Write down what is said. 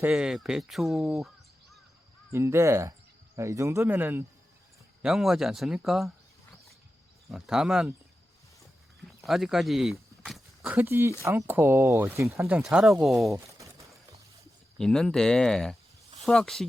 배추인데 이 정도면은 양호하지 않습니까? 다만 아직까지 크지 않고 지금 한창 자라고 있는데 수확 시기.